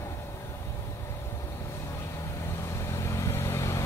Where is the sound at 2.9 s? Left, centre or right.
Left.